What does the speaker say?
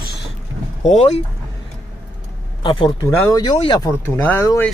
Hoy, afortunado yo y afortunado